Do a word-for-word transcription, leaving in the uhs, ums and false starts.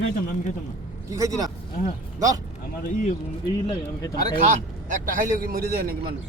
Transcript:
খাইতাম না, আমি খাইতাম না। কি খাইতি না? হ্যাঁ। ধর। আমার ই এই লাগে, আমি খাইতাম। আরে খা, একটা খাইলে কি মরে যায় নাকি মানুষ?